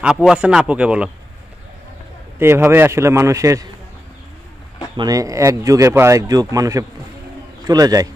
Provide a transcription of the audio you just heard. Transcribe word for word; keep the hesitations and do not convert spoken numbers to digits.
আপু আছে না, আপুকে বলো। তো এভাবে আসলে মানুষের মানে এক যুগের পর এক যুগ মানুষের চলে যায়।